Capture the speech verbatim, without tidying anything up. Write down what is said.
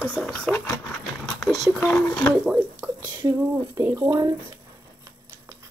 It should come with like two big ones.